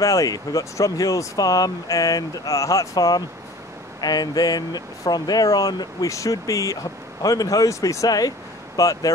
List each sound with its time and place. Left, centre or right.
0.0 s speech: left